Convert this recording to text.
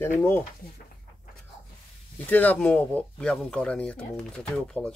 Any more? We did have more, but we haven't got any at the moment. I do apologise.